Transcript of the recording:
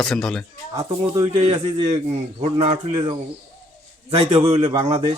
আছেন তাহলে? আতঙ্ক তো ওইটাই আছে যে ভোট না উঠলে যাইতে হবে বলে বাংলাদেশ।